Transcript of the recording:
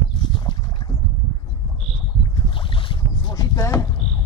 Složité.